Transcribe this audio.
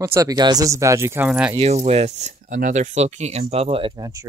What's up, you guys? This is Badgey coming at you with another Floki and Bubba adventure.